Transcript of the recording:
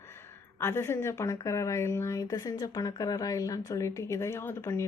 அதை செஞ்சால் பணக்காரர் ஆயிடலாம், இதை செஞ்சால் பணக்காரர் ஆயிடலான்னு சொல்லிட்டு எதையாவது பண்ணி.